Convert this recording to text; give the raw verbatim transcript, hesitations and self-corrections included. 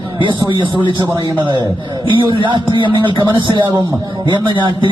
S Y S വിളിച്ചു പറയുന്നത്. ഈ ഒരു രാഷ്ട്രീയം നിങ്ങൾക്ക് മനസ്സിലാകും എന്ന് ഞാൻ.